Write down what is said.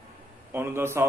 Onu da sağ